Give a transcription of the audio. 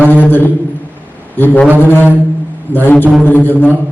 സാഹചര്യത്തിൽ ഈ കോളേജിനെ നയിച്ചുകൊണ്ടിരിക്കുന്ന.